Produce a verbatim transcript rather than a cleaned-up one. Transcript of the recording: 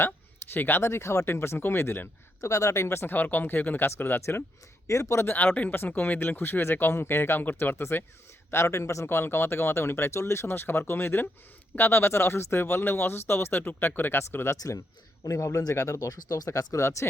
সেই গাধাটির খাবার ten percent কমিয়ে দিলেন। তো গাধাটা টেন পার্সেন্ট খাবার কম খেয়ে কিন্তু কাজ করে যাচ্ছিলেন। এরপরের দিন আরও টেন পার্সেন্ট কমিয়ে দিলেন, খুশি হয়ে যায় কম খেয়ে কাম করতে পারতেছে। তো আরও টেন পার্সেন্ট কমাতে কমাতে উনি প্রায় চল্লিশ শতাংশ খাবার কমিয়ে দিলেন। গাধা বেচারা অসুস্থ হয়ে পড়লেন এবং অসুস্থ অবস্থায় টুকটাক করে কাজ করে যাচ্ছিলেন। উনি ভাবলেন যে গাধাটা তো অসুস্থ অবস্থায় কাজ করে যাচ্ছে।